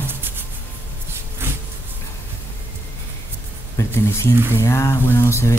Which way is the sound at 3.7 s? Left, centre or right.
Left.